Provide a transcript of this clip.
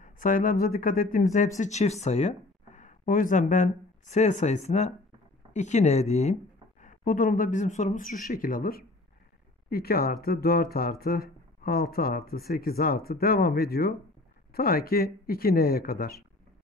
Sayılarımıza dikkat ettiğimizde hepsi çift sayı. O yüzden ben S sayısına 2n diyeyim. Bu durumda bizim sorumuz şu şekil alır. 2 artı 4 artı 6 artı 8 artı devam ediyor. Ta ki 2n'ye kadar.